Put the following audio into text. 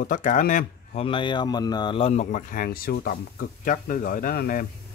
Tất cả anh em, hôm nay mình lên một mặt hàng sưu tầm cực chất để gửi đến anh em.